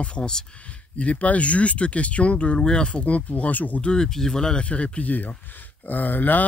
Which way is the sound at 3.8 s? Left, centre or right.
Centre.